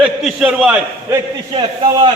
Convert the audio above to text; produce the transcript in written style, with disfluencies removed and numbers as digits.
3100 रुपये, 3151.